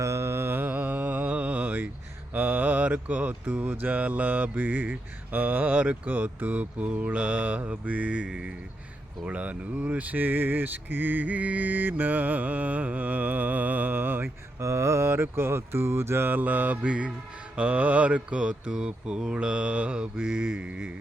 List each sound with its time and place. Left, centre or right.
0.0 s mantra: right
0.7 s mantra: right
14.6 s a sound: right
17.5 s mantra: right